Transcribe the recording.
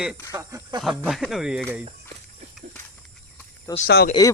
ভাববাই নোৱাৰি গাইজ। তো চাওক এই।